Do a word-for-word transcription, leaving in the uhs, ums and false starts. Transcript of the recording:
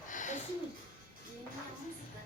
Jesús.